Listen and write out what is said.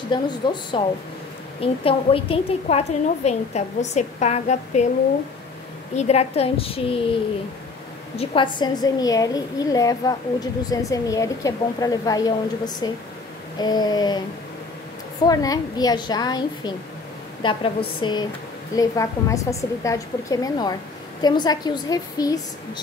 Danos do sol. Então, R$ 84,90 você paga pelo hidratante de 400 ml e leva o de 200 ml, que é bom para levar aí aonde você for, né? Viajar, enfim. Dá para você levar com mais facilidade porque é menor. Temos aqui os refis.